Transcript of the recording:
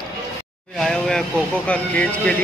आया हुआ है कोको का केज के लिए।